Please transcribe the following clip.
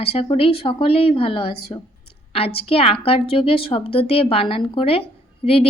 আশা করি সকলেই ভালো আছো। আজকে আকার যোগে শব্দ দিয়ে বানান করে রিডিং।